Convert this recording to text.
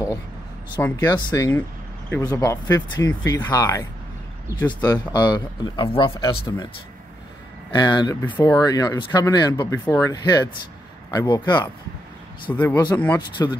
So I'm guessing it was about 15 feet high, just a rough estimate. And before, you know, it was coming in, but before it hit, I woke up. So there wasn't much to the